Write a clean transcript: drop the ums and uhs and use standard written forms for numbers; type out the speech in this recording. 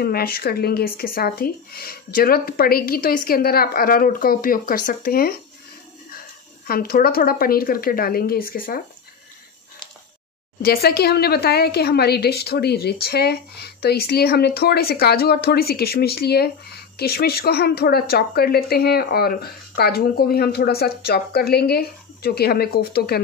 Mash कर लेंगे इसके साथ ही। ज़रूरत पड़ेगी तो इसके अंदर आप अरारोट का उपयोग कर सकते हैं। हम थोड़ा थोड़ा पनीर करके डालेंगे इसके साथ। जैसा कि हमने बताया कि हमारी डिश थोड़ी रिच है, तो इसलिए हमने थोड़े से काजू और थोड़ी सी किशमिश ली है। किशमिश को हम थोड़ा चॉप कर लेते हैं और काजुओं को भी हम थोड़ा सा चॉप कर लेंगे, जो कि हमें कोफ्तों के अंदर।